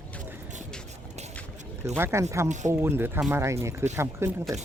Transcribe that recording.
ถือว่าการทำปูนหรือทำอะไรเนี่ยคือทำขึ้นตั้งแต่